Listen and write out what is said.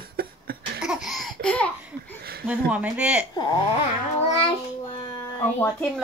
มึนหัวไหมเล่ เอาหัวทิ่ม